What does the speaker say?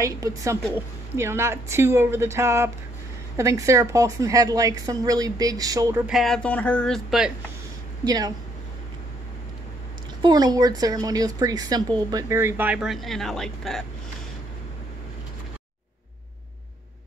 But simple, you know, not too over the top. I think Sarah Paulson had like some really big shoulder pads on hers, but you know, for an award ceremony, it was pretty simple but very vibrant, and I liked that.